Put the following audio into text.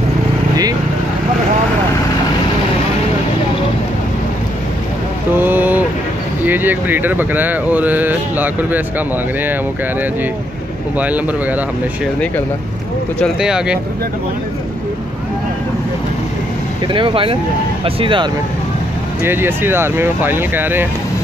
जी। तो ये जी एक ब्रीडर बकरा है और लाख रुपए इसका मांग रहे हैं। वो कह रहे हैं जी मोबाइल नंबर वगैरह हमने शेयर नहीं करना। तो चलते हैं आगे। कितने में फाइनल? 80,000 में। ये जी 80,000 में फाइनल कह रहे हैं।